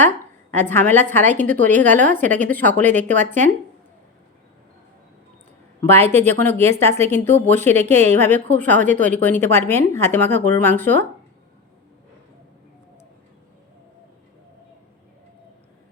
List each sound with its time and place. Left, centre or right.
0.6 s speech: centre
2.8 s speech: right
6.0 s speech: centre
7.8 s speech: right
8.2 s speech: centre